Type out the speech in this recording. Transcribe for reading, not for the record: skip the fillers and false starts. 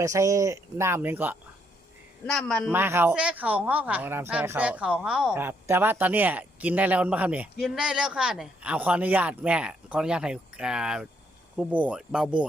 ไปใส่น้ำนี่ก็ น้ำมัน มาเขา แซ่เขาเฮาค่ะ อ๋อน้ำแช่เขา แซ่เขาเฮา ครับ แต่ว่าตอนเนี้ยกินได้แล้วมั้งครับเนี่ย กินได้แล้วค่ะเนี่ย เอาขออนุญาตแม่ขออนุญาตให้ครูโบเบาโบ